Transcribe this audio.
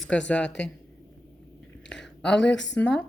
Сказати. Але смак.